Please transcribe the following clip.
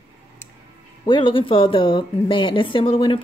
We're looking for the Madness Symbol to win a